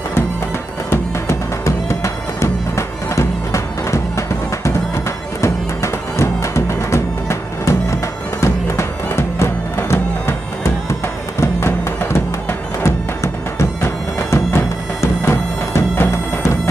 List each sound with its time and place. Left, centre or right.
1.9 s music: left
5.4 s music: left
12.8 s music: left